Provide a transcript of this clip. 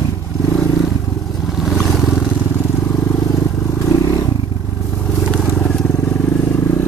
(no speech)